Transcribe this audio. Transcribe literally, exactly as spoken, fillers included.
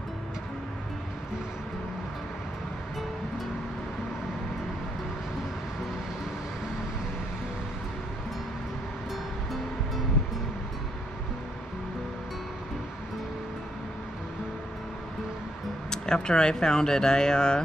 After I found it, I uh,